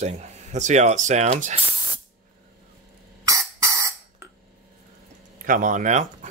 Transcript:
Let's see how it sounds. Come on now.